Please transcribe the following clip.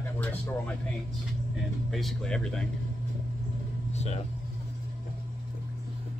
Where I store all my paints and basically everything. So.